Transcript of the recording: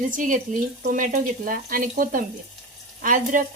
मिरची घेतली, टोमॅटो घेतला आणि कोथिंबीर, अद्रक.